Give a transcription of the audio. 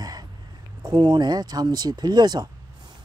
공원에 잠시 들려서.